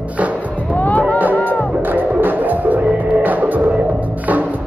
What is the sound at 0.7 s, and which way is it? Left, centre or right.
Music, left.